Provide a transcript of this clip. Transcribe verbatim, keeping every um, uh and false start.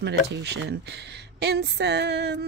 Meditation incense.